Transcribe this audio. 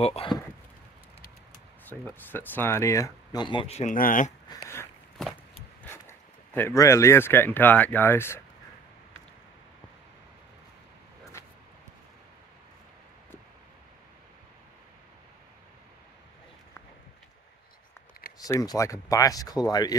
But see what's that side here. Not much in there. It really is getting dark, guys. Seems like a bicycle out here.